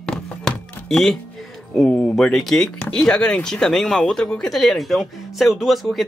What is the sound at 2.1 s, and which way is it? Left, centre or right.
Speech, centre.